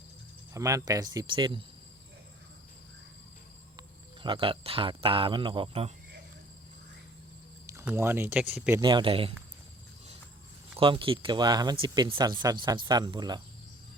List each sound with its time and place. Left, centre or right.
0.5 s speech: centre
3.8 s speech: right
7.7 s speech: centre
8.8 s speech: centre
10.8 s speech: right